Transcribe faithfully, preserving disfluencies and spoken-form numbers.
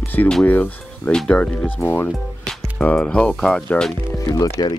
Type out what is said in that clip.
You see the wheels, they dirty this morning. Uh, the whole car dirty. If you look at it.